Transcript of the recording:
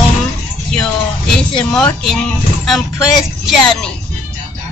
Yo is Morgan and press Johnny.